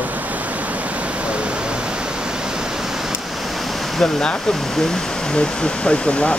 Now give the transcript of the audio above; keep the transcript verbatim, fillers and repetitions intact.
The lack of wind makes this place a lot